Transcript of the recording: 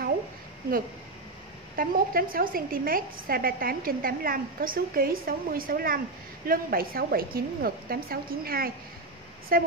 Ngực 81 86 cm, size 38 trên 85, có số ký 60 65, lưng 76 79, ngực 86 92. Size.